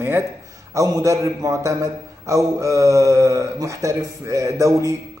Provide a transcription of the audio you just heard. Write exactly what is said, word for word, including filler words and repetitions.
أو مدرب معتمد أو آه، محترف آه، دولي.